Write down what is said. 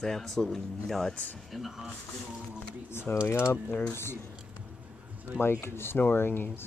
Absolutely nuts. So, yep, there's Mike snoring. He's